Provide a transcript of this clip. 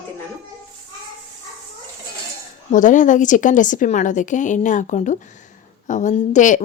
ನಾನು ಮೊದಲನೇದಾಗಿ chicken recipe ಮಾಡೋದಕ್ಕೆ ಎಣ್ಣೆ ಹಾಕ್ಕೊಂಡು ಒಂದೇ.